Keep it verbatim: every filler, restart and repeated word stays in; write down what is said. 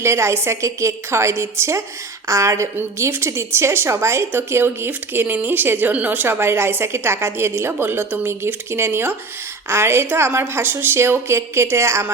রাইসাকে cake খাওয়াই দিচ্ছে আর gift দিচ্ছে সবাই। তো কেউ গিফট কিনেনি, সেজন্য সবাই রাইসাকে টাকা দিয়ে দিল, বলল তুমি গিফট কিনে নিও। আর এই তো আমার ভাসুর, সেও কেক কেটে আমার।